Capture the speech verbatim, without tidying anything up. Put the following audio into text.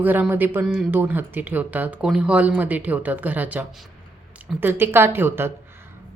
घरामध्ये पण दोन हत्ती ठेवतात, कोणी हॉलमध्ये ठेवतात घराच्या. तर ते का ठेवतात?